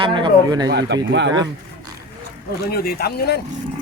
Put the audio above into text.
นะครับอยู่ใน EP ที่3 เราอยู่ที่ต่ำอยู่นั่น